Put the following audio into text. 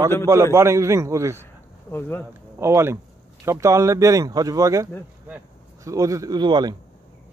Shogird bola, boring, uzing o'zingiz. Olib oling. Shaftolini bering Hoji buvaga. Siz o'zingiz uzib oling.